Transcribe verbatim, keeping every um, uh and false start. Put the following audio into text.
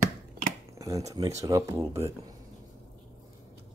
And then to mix it up a little bit.